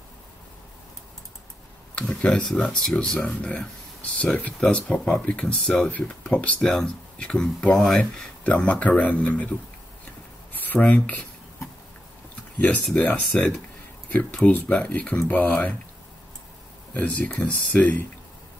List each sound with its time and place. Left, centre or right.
2.0 s speech: centre
5.9 s speech: centre
10.5 s a sound: left
12.5 s speech: centre
16.9 s speech: centre